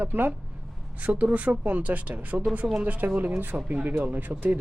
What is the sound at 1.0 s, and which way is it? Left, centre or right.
Speech, right.